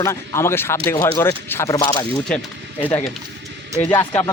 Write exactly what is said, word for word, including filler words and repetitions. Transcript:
না, আমাকে সাপ দেখে ভয় করে, সাপের বাপ আমি, বুঝছেন? এই দেখেন, এই যে আজকে আপনার।